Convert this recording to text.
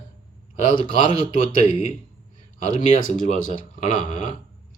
அதாவது காரகத்துவத்தை அருமையாக செஞ்சுருவார் சார். ஆனால்